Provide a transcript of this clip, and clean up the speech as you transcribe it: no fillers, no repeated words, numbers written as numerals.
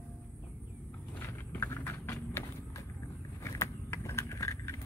(no speech)